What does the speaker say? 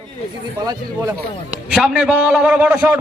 সামনের বল, আবার বড় শট।